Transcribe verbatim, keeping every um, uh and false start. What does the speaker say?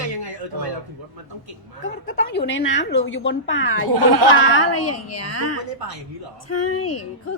ยังไงเออทำไมเราถึงว่ามันต้องเก่งมาก ก็ก็ต้องอยู่ในน้ำหรืออยู่บนป่าอยู่บนฟ้าอะไรอย่างเงี้ย ไม่ได้ป่าอย่างนี้เหรอ ใช่คือ